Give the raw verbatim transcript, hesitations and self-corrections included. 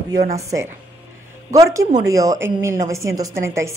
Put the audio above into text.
Vio nacer. Gorky murió en mil novecientos treinta y seis.